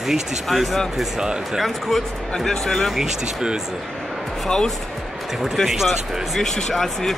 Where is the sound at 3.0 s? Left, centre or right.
Centre.